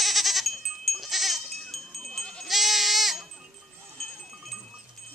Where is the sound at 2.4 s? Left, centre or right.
Centre.